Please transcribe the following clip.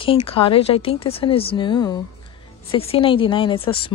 King Cottage, I think this one is new. $16.99. It's a small.